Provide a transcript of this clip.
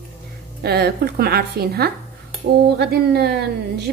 كلكم عارفينها. وغادي نجيب.